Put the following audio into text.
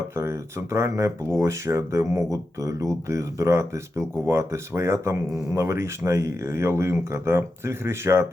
Центральна площа, де можуть люди збиратись, спілкуватись, своя там новорічна ялинка, да, свій Хрещатик.